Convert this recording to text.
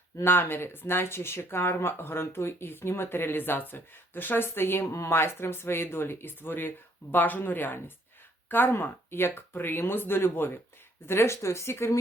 Наміри, знаючи, що карма гарантує їхню матеріалізацію. Душа стає майстром своєї долі і створює бажану реальність. Карма як примус до любові. Зрештою, всі кармічні